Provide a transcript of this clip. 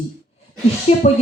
І ще.